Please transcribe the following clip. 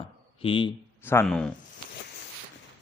ہی سانوں۔